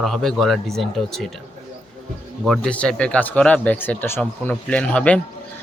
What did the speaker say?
হবে। গলার ডিজাইনটা হচ্ছে এটা গর্জিয়াস টাইপের কাজ করা, ব্যাক সাইডটা সম্পূর্ণ প্লেন হবে।